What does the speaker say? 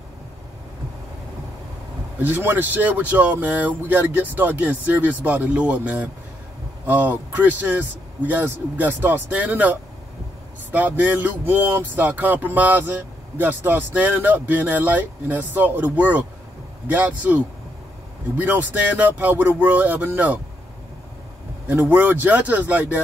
I just want to share with y'all, man. We got to start getting serious about the Lord, man. Christians, we got to start standing up. Stop being lukewarm. Stop compromising. We got to start standing up, being that light and that salt of the world. Got to. If we don't stand up, how will the world ever know? And the world judges us like that.